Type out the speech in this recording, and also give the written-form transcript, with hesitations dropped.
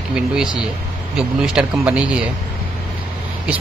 Window AC है जो blue star company की है।